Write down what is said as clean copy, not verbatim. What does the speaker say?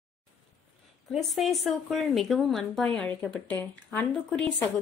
கிறிஸ்து இயேசுவுக்குள் மிகவும் அன்பாய் அழைக்கப்பட்ட அன்புக்குரிய சகோதர.